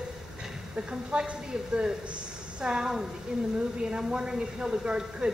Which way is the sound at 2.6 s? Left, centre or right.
Centre.